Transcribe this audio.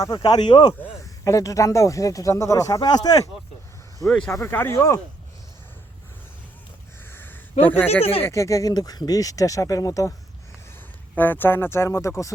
সাপের কারি ও। এটা একটু টান দাও, এটা একটু টান দাও, ধরো। সাপে আসতে, ওই সাপের কারি ও। দেখো, এক একে একে একে কিন্তু 20টা সাপের মতো চায়না চায়ের মতো কচু।